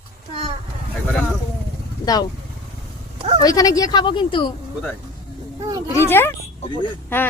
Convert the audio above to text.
একবার আনবো? দাও, ওইখানে গিয়ে খাবো কিন্তু। কোথায়? ব্রিজে। ব্রিজে? হ্যাঁ।